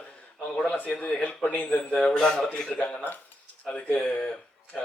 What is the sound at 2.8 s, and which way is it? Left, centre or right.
Speech, left.